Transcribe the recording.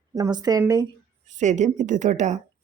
నమస్తే అండి, సేద్యం మిద్దె తోట.